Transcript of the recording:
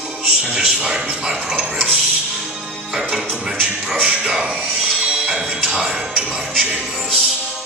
Satisfied with my progress, I put the magic brush down and retired to my chambers.